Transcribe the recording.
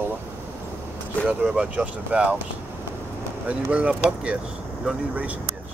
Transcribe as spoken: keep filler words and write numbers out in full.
So you don't have to worry about adjusting valves. And you run it on pump gas. You don't need racing gas.